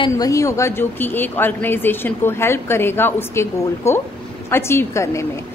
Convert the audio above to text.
वही होगा जो कि एक ऑर्गेनाइजेशन को हेल्प करेगा उसके गोल को अचीव करने में।